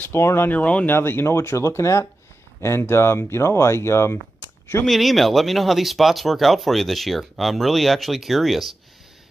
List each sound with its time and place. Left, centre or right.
0.0 s speech: left
0.5 s speech: centre
0.9 s speech: left
4.8 s speech: centre